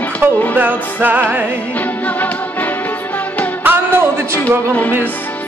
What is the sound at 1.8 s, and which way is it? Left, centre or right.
Music, left.